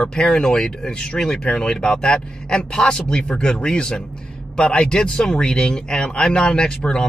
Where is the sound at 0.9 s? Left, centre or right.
Left.